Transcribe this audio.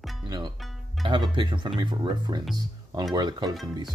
You know, I have a picture in front of me for reference on where the color is going to be.